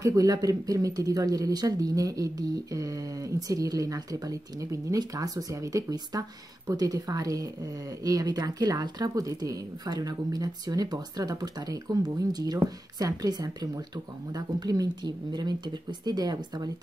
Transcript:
Anche quella permette di togliere le cialdine e di inserirle in altre palettine, quindi nel caso se avete questa potete fare e avete anche l'altra, potete fare una combinazione vostra da portare con voi in giro, sempre sempre molto comoda. Complimenti veramente per questa idea, questa palette.